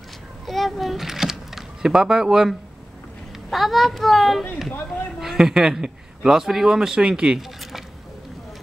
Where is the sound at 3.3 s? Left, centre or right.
Centre.